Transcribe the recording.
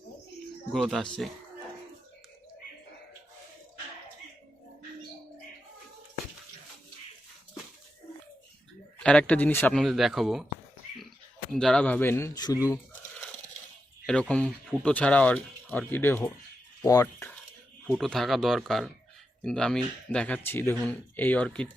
Growth আসছে। আর একটা জিনিস আপনাদের দেখাবো, যারা ভাবেন শুধু এরকম ফুটো ছাড়া অর্কিডে পট ফুটো থাকা দরকার, কিন্তু আমি দেখাচ্ছি, দেখুন এই অর্কিড।